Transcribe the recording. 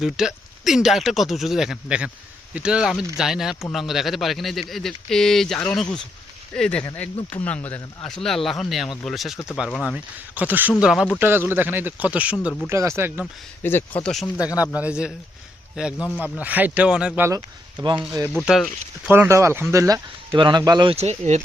দুইটা, তিনটা, একটা কত উঁচুতে দেখেন, দেখেন এটা আমি জানি না পূর্ণাঙ্গ দেখাতে পারি কিনা। এই যে আরো অনেক উঁচু, এই দেখেন একদম পূর্ণাঙ্গ দেখেন। আসলে আল্লাহর নিয়ামত বলে শেষ করতে পারবো না আমি। কত সুন্দর আমার ভুট্টা গাছগুলো দেখেন, এই কত সুন্দর ভুট্টা গাছটা একদম, এই যে কত সুন্দর দেখেন আপনার, এই যে একদম আপনার হাইটটাও অনেক ভালো এবং ভুট্টার ফলনটাও আলহামদুলিল্লাহ এবার অনেক ভালো হয়েছে। এর।